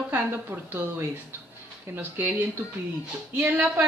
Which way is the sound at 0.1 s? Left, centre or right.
Right.